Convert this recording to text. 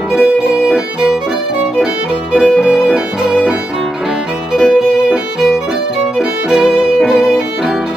(no speech)